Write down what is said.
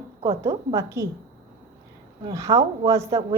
কত বা কী। How was the